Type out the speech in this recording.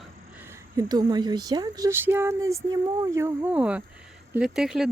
І думаю, як же ж я не зніму його для тих людей.